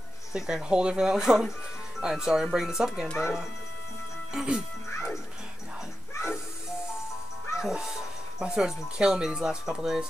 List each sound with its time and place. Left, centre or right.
0.3 s speech: centre
4.3 s speech: centre
4.9 s music: left
6.1 s hiss: left
7.6 s speech: centre